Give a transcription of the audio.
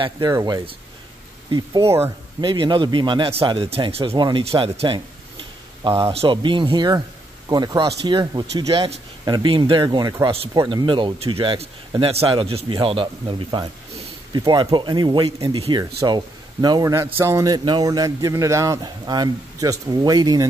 Back there a ways. Before, maybe another beam on that side of the tank. So there's one on each side of the tank. So a beam here going across here with two jacks, and a beam there going across supporting the middle with two jacks, and that side will just be held up. That'll be fine. Before I put any weight into here. So no, we're not selling it. No, we're not giving it out. I'm just waiting.